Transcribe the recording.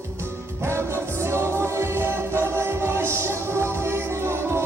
Певно, в цьому є та найважча провина.